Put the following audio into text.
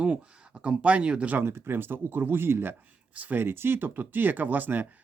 Компанію, державне підприємство «Укрвугілля» в сфері цій, тобто ті, яка, власне,